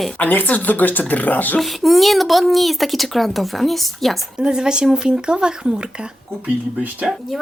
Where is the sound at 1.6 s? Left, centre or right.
Centre.